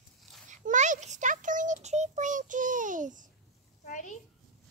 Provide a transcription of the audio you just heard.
Mike, stop killing the tree branches. Ready?